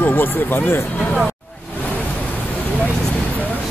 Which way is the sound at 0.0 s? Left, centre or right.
Left.